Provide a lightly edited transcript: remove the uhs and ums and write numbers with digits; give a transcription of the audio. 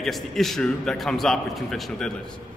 I guess the issue that comes up with conventional deadlifts.